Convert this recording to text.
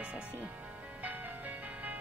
Es así.